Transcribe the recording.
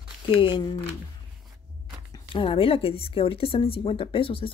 Que en Arabela, que dice que ahorita están en 50 pesos.